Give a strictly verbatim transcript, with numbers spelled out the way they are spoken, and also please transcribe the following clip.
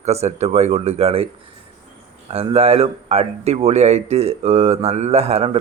ഒക്കെ സെറ്റപ്പ് ആയിക്കൊണ്ടിരിക്കുകയാണ്. എന്തായാലും അടിപൊളിയായിട്ട് നല്ല ഹരണ്ട്.